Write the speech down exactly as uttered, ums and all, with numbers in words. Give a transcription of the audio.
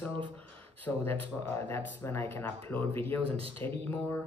So that's uh, that's when I can upload videos and study more.